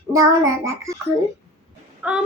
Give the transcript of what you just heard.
দাও না দেখা এখন।